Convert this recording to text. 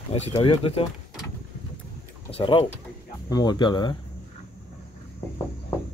A ver si está abierto esto. Está cerrado. Vamos a golpearlo, ¿eh?